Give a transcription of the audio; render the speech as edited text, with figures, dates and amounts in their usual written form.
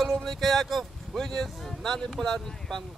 Kolumny kajaków płynie znany polarnik pan